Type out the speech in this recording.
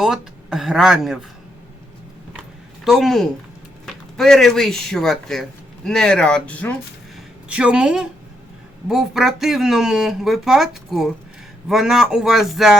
Грамів. Тому перевищувати не раджу. Чому? Бо в противному випадку вона у вас за